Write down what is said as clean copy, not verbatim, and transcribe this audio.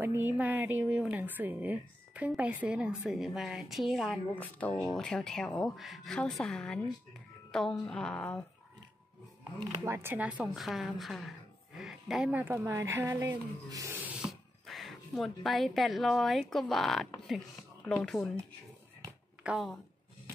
วันนี้มารีวิวหนังสือ เพิ่งไปซื้อหนังสือมาที่ร้าน bookstore แถวแถวข้าวสาร ตรง วัดชนะสงครามค่ะ ได้มาประมาณ5เล่ม หมดไป800กว่าบาท ลงทุน ก็